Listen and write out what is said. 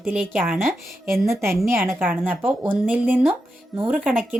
ലേക്കാണ് എന്ന് തന്നെയാണ് കാണുന്നത്. അപ്പോൾ ഒന്നിൽ നിന്നും നൂറുകണക്കിന്.